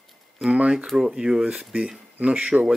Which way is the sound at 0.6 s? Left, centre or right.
Right.